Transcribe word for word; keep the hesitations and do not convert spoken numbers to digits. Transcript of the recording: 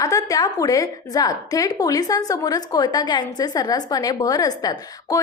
आता त्यापुढे जात थेट पोलिसांसमोरच कोयता गँगचे सर्रासपणे भर असतात.